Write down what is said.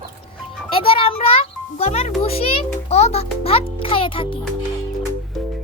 এদের আমরা গমের ভুসি ও ভাত খাইয়ে থাকি।